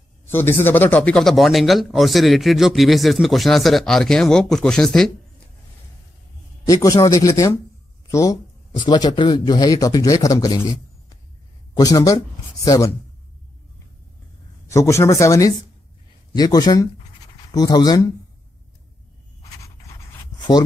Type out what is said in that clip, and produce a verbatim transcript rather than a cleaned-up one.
So this is about the topic of the bond angle और उससे related जो previous years में question answer आ रखे हैं वो कुछ क्वेश्चंस थे। एक क्वेश्चन और देख लेते हैं हम, तो उसके बाद चैप्टर जो है ये टॉपिक जो है खत्म करेंगे। Question number seven. So question number seven is, ये question two thousand four.